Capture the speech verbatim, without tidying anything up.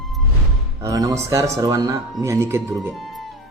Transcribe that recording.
अ, नमस्कार सर्वांना, मी अनिकेत दुर्गे.